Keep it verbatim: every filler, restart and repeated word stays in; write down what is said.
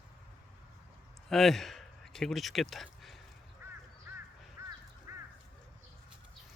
아휴, 개구리 죽겠다.